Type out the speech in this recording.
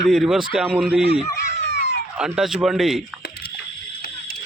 Reverse cam ఉంది, untouch బండి.